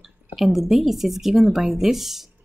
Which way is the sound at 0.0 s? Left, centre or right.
Centre.